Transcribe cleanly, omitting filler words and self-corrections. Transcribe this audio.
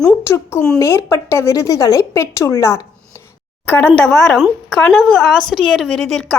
100க்கும் மேற்பட்ட விருதுகளை பெற்றுள்ளார். கடந்த வாரம் கனவு ஆசிரியர் விருதிற்கு.